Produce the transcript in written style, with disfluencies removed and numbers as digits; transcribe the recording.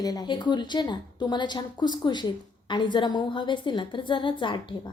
हे कुलचे ना तुम्हाला छान खुसखुशीत आणि जरा मऊ हवे असतील ना तर जरा जाड ठेवा.